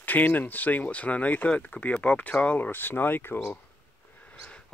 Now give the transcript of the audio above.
Tin and seeing what's underneath it. It could be a bobtail or a snake or